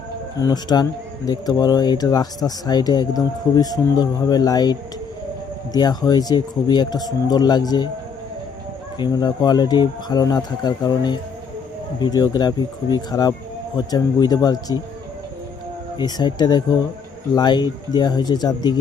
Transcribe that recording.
অনুষ্ঠান দেখতে পারো। এটা রাস্তার সাইডে একদম খুবই সুন্দরভাবে লাইট দেওয়া হয়েছে, খুবই একটা সুন্দর লাগছে। ক্যামেরা কোয়ালিটি ভালো না থাকার কারণে ভিডিওগ্রাফি খুবই খারাপ হচ্ছে, আমি বুঝতে পারছি। এই সাইডটা দেখো, লাইট দেওয়া হয়েছে চারদিকে।